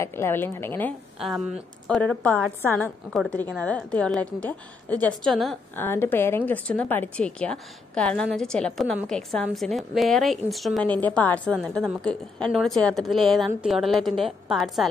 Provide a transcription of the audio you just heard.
Levelling head. ഇങ്ങനെ ഓരോരോ പാർട്സാണ് കൊടുത്തിരിക്കുന്നത് തിയോഡലൈറ്റിന്റെ. ഇത് ജസ്റ്റ് ഒന്ന് അതിന്റെ പേരെങ്കിലും ജസ്റ്റ് ഒന്ന് പഠിച്ച് വയ്ക്കുക. കാരണം എന്ന് വെച്ചാൽ ചിലപ്പോൾ നമുക്ക് എക്സാംസിന് വേറെ ഇൻസ്ട്രുമെൻറ്റിന്റെ പാർട്സ് തന്നിട്ട് നമുക്ക് രണ്ടും കൂടെ ചേർത്തിട്ട് ഇതിൽ ഏതാണ് തിയോഡലൈറ്റിന്റെ പാർട്സ്.